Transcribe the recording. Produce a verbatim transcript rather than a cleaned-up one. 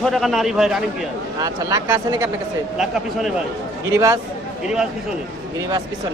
টাকা নারী ভাই, রানিং পেয়ার। আচ্ছা, লাক্কা আছে নাকি আপনার কাছে? লাক্কা পিছনে ভাই। গিরিবাজ? গিরিবাজ পিছনে। গিরিবাজ পিছনে।